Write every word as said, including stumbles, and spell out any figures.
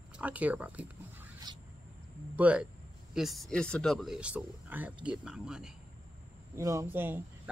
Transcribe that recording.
I care about people. But it's, it's a double-edged sword. I have to get my money. You know what I'm saying?